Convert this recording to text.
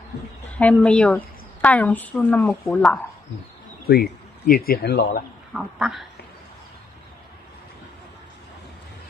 还没有大榕树那么古老。嗯，对，叶子很老了。好大。